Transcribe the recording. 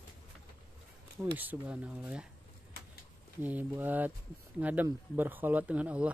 Wih, subhanallah ya. Ini buat ngadem, berkholwat dengan Allah.